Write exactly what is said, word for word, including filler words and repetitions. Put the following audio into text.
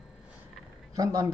ขั้นตอน